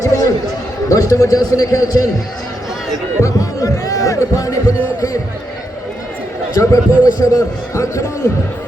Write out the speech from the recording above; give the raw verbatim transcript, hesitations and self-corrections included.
দশ নম্বর জার্সি নিয়ে খেলছেন পাপন, রাখতে পারেনি প্রতিপক্ষের। জয়পুরহাট পৌরসভার আক্রমণ।